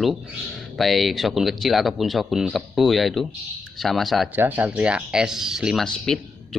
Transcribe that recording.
Baik Shogun kecil ataupun Shogun kebo ya, itu sama saja. Satria S 5 Speed.